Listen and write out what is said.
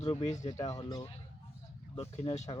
Beach, যেটা হলো দক্ষিণের সাগর।